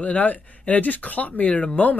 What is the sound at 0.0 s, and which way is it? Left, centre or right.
Speech, left.